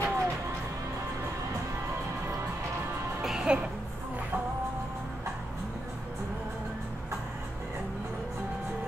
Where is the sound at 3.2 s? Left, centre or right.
Centre.